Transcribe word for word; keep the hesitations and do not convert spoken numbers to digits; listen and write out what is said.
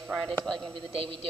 Friday's probably gonna be the day we do.